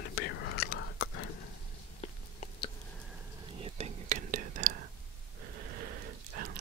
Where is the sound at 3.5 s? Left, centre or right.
Centre.